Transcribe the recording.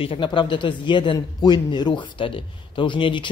Czyli tak naprawdę to jest jeden płynny ruch wtedy. To już nie liczymy.